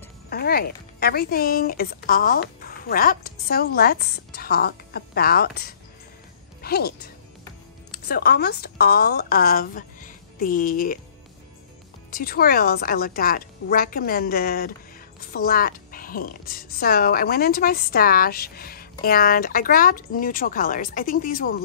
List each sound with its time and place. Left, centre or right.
0.3 s a woman's voice: left
7.9 s a woman's voice: left
12.1 s a woman's voice: left